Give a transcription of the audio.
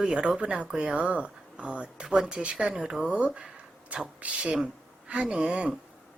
여러분하고요, 두 번째 시간으로 적심하는